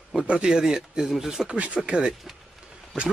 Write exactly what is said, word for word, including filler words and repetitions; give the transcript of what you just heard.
وال partie هذه لازم تتفك باش تفك هذه. باش.